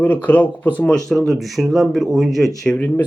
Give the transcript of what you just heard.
Böyle Kral Kupası maçlarında düşünülen bir oyuncuya çevrilmesi.